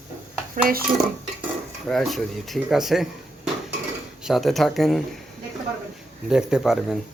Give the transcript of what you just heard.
Fresh সুজি। Fresh সুজি, ঠিক আছে, সাথে থাকেন, দেখতে পারবেন। দেখতে পারবেন।